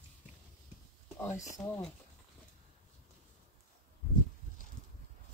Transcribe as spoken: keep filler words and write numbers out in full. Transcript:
آی سان.